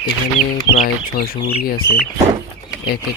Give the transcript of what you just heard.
এখানে প্রায় 600 মুরগি আছে। এক এক।